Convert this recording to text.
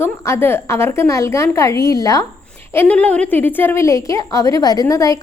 അത് അവർക്ക് നൽകാൻ കഴിയില്ല എന്നുള്ള ഒരു തിരിച്ചറിവിലേക്ക് അവർ വരുന്നതായി.